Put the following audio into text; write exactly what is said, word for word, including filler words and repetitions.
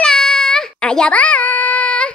Allá va.